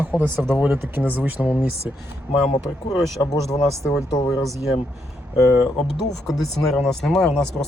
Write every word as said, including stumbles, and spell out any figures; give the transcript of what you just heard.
Знаходиться в доволі таки незвичному місці. Маємо прикурювач або ж дванадцятивольтовий роз'єм. Е, обдув, кондиціонера у нас немає, у нас просто.